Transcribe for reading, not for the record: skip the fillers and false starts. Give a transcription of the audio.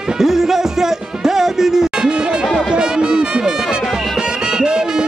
Il reste 2 minutes. Il reste 2 minutes. 2.